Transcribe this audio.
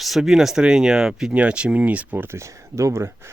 Собі настроєння підняти чи мені спортить. Добре.